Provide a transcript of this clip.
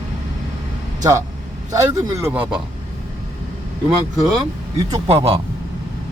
자, 사이드 미러 봐봐. 요만큼. 이쪽 봐봐.